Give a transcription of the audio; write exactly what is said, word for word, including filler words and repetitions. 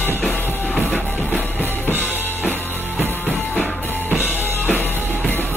(no speech)